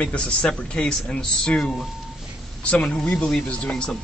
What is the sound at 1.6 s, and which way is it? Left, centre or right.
Speech, centre.